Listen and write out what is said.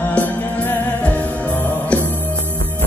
แง่ รอ